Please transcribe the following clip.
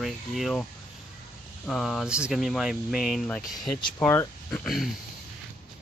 Great deal. This is gonna be my main like hitch part.